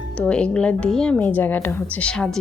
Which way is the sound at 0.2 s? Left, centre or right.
Centre.